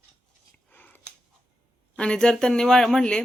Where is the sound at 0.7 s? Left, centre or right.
Left.